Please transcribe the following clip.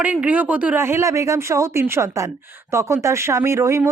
করেন গৃহবধূ রাহেলা বেগম সহ তিন সন্তান। তখন তার স্বামী রহিম।